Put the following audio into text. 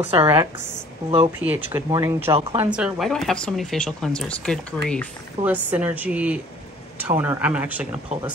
COSRX Low pH Good Morning Gel Cleanser. Why do I have so many facial cleansers? Good grief. Bliss Synergy Toner. I'm actually gonna pull this